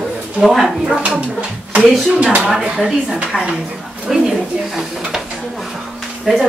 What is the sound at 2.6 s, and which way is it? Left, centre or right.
Speech, centre.